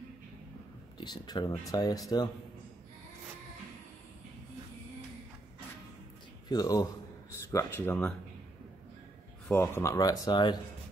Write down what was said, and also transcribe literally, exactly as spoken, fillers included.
Decent tread on the tyre still. A few little scratches on the fork on that right side.